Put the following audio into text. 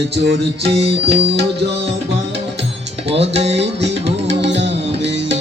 চর্চিত জবা পদে দিব আমি।